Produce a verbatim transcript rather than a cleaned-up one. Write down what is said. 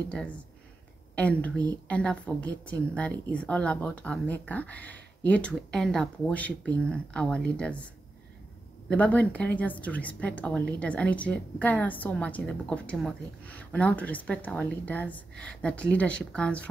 Leaders, and we end up forgetting that it is all about our Maker, yet we end up worshiping our leaders. The Bible encourages us to respect our leaders, and it guides us so much in the book of Timothy on how to respect our leaders, that leadership comes from.